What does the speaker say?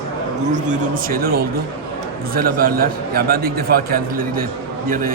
Gurur duyduğumuz şeyler oldu. Güzel haberler. Yani ben de ilk defa kendileriyle bir araya